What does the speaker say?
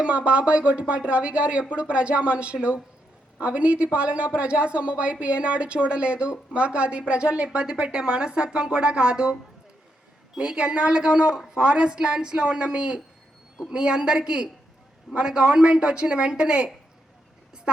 మా బాబాయ్ గొట్టిపాటి రవి గారు ఎప్పుడు ప్రజా మనుషులు. అవినీతి పాలన, ప్రజా సొమ్ము వైపు ఏనాడు చూడలేదు. మాకు అది ప్రజల్ని ఇబ్బంది పెట్టే మనస్తత్వం కూడా కాదు. మీకు ఎన్నాళ్ళుగానో ఫారెస్ట్ ల్యాండ్స్లో ఉన్న మీ అందరికీ మన గవర్నమెంట్ వచ్చిన వెంటనే.